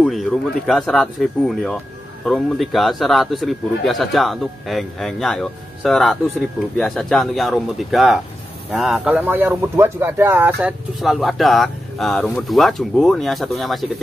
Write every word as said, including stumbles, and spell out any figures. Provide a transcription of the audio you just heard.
Nih rumpun tiga seratus ribu nih yo. Rumpun tiga seratus ribu rupiah saja untuk heng-hengnya yo. seratus ribu rupiah saja untuk yang rumpun tiga. Nah, kalau mau yang rumpun dua juga ada, saya selalu ada. Nah, rumpun dua jumbo nih, yang satunya masih kecil.